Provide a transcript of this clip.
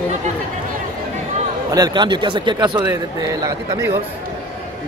¿Cuál es el cambio que hace aquí el caso de la gatita, amigos?